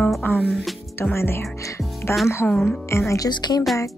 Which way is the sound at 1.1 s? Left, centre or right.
Left.